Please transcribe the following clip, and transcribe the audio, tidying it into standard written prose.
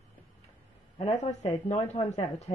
And as I said, 9 times out of 10,